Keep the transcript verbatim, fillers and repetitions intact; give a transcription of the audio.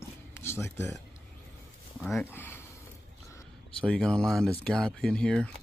Just like that. All right. So you're gonna line this guide pin here.